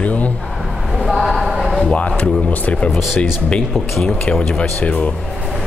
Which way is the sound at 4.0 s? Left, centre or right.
Left.